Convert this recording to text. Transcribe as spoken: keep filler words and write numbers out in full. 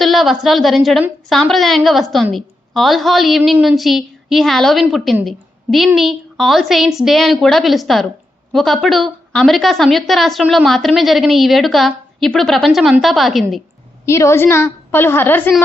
వస్త్రాలు ధరించడం సాంప్రదాయంగా వస్తోంది. All hall evening నుంచి ఈ హాలోవీన్ పుట్టింది. దీన్ని all saints day అని కూడా పిలుస్తారు. ఒకప్పుడు అమెరికా సంయుక్త రాష్ట్రంలో మాత్రమే జరిగిన ఈ వేడుక ఇప్పుడు ప్రపంచమంతా పాకింది. ఈ రోజున పలు హర్రర్ సినిమా.